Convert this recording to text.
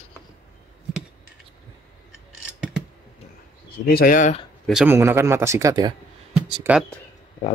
Di sini saya biasa menggunakan mata sikat ya. Sikat.